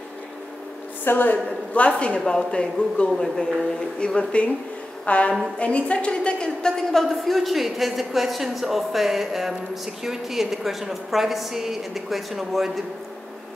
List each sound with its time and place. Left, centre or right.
1.0 s a woman's voice: left
6.9 s speech: centre